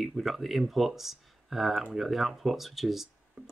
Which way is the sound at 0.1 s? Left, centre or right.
Centre.